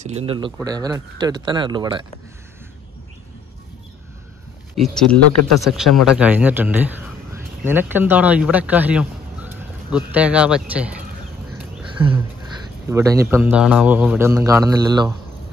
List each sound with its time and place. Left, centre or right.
0.0 s a man's voice: centre
4.7 s speech: centre
11.5 s a sound: centre
12.8 s a man's voice: centre